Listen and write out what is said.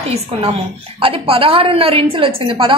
తీసుకున్నాము. అది 16.5 ఇంచులు వచ్చింది.